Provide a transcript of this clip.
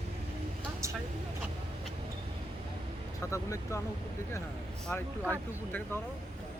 ছাতাগুলো একটু আনো উপর দিকে, হ্যাঁ, আর একটু উপর থেকে ধরো।